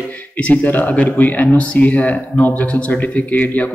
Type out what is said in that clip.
इसी तरह अगर कोई NOC है, no objection certificate या।